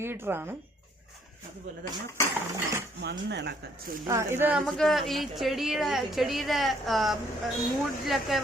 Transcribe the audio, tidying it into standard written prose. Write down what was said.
വീട്ടറാണ്. അതുപോലെ തന്നെ മണ്ണിളക്കാൻ. ഇത് നമുക്ക് ഈ ചെടിയുടെ മൂട്ടിലൊക്കെ.